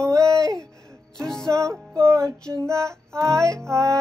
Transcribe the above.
Away to some fortune that I.